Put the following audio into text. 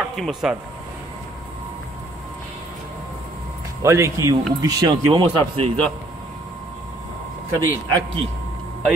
Aqui, moçada. Olha aqui o bichão aqui, vou mostrar pra vocês, ó. Cadê ele? Aqui. Aí.